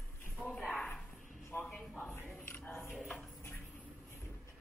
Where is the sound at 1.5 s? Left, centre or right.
Left.